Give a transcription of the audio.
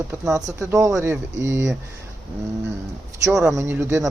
15 доларів. І вчора мені людина